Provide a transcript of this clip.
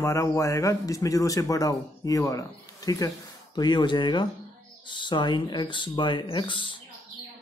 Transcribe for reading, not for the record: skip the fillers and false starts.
हमारा वो आएगा जिसमें 0 से बड़ा हो, ये वाला, ठीक है। तो ये हो जाएगा sine x by x.